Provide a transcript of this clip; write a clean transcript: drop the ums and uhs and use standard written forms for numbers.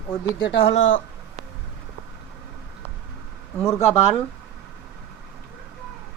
ওই বিদ্যাটা হলো মুরগাবান।